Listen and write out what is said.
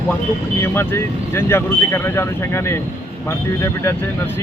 वाहतूक नियमाची जनजागृती करण्याच्या अनुषंगाने भारतीय विद्यापीठाचे नर्सिंग.